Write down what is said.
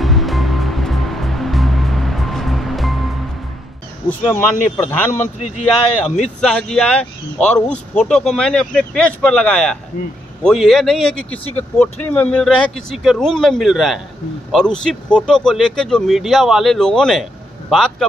उसमें माननीय प्रधानमंत्री जी आए, अमित शाह जी आए और उस फोटो को मैंने अपने पेज पर लगाया है। कोई ये नहीं है कि किसी के कोठरी में मिल रहे हैं, किसी के रूम में मिल रहे हैं। और उसी फोटो को लेके जो मीडिया वाले लोगों ने बात का।